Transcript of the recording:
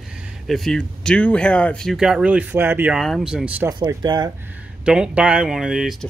If you got really flabby arms and stuff like that, don't buy one of these to